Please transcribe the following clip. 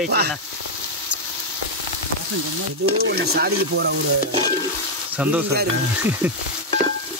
ஏதோ ஒன்று சாதிக்க போகிற ஒரு சந்தோஷம்.